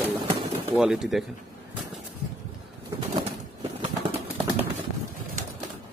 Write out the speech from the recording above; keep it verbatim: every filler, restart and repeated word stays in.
Quality দেখেন।